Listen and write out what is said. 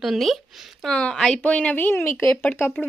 ఉంటుంది. అయిపోయినవి మీకు ఎప్పటికప్పుడు.